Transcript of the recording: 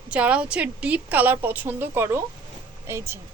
যারা হচ্ছে deep colour পছন্দ করো, এই যে।